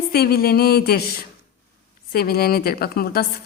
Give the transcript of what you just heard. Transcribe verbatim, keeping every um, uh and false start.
Sevilenidir. Sevilenidir. Bakın burada.